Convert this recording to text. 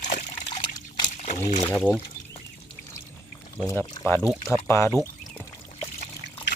นี่ครับผม เบิ่งครับปลาดุกครับปลาดุก